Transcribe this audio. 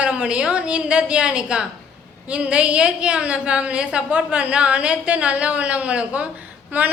வர முடியும். இந்த தியானிகா இந்த இயற்கையான ஃபேமிலியை சப்போர்ட் பண்ணுற அனைத்து நல்ல உள்ளவங்களுக்கும்.